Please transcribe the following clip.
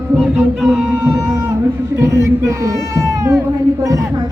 যোগ্য নিবেদিতপ্রাণ মানুষ হিসেবে তৈরি করতে নৌবাহিনী কলেজ।